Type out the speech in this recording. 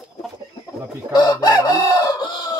Da picada dela aí.